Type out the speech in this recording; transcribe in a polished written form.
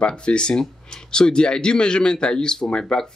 Backfacing. So the ideal measurement I use for my back